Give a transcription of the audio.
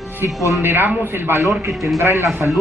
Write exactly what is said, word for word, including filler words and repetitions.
Si ponderamos el valor que tendrá en la salud.